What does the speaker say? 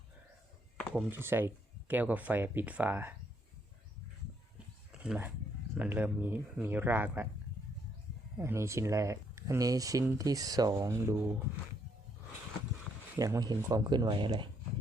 ผมจะใส่แก้วกาแฟปิดฝา เห็นไหมมันเริ่มมีรากแล้ว อันนี้ชิ้นแรก อันนี้ชิ้นที่สองดู ยังไม่เห็นความเคลื่อนไหวอะไร